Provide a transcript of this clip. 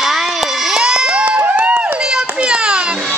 Yeah! Leo Pia!